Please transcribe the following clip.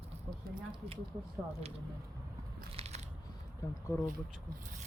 Кошеняти тут оставили ми. Там коробочку.